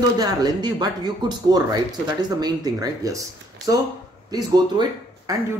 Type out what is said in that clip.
Though they are lengthy, but you could score, right? So that is the main thing, right? Yes. So please go through it, and you